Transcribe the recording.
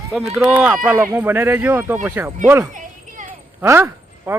તો મિત્રો, આપણા લોકમાં બને રહેજો. તો પછી બોલ. હા.